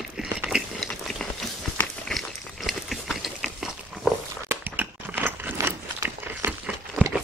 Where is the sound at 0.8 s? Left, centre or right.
Centre.